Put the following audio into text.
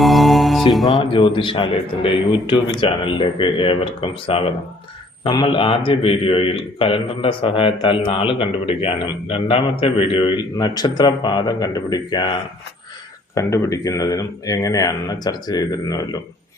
Shiva ജ്യോതിഷാലയത്തിന്റെ YouTube ചാനലിലേക്ക് ഏവർക്കും സ്വാഗതം. നമ്മൾ ആദ്യ വീഡിയോയിൽ കലണ്ടറിന്റെ സഹായത്താൽ നാള് കണ്ടുപിടിക്കാനും രണ്ടാമത്തെ വീഡിയോയിൽ നക്ഷത്രപാദം കണ്ടുപിടിക്കുന്നതിനും എങ്ങനെയാണെന്ന് ചർച്ച ചെയ്തിരുന്നുവല്ലോ.